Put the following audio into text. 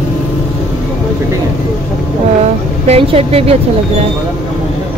हाँ, pant shirt पे भी अच्छा लग रहा है।